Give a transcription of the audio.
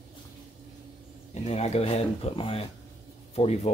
And then I go ahead and put my 40 volt.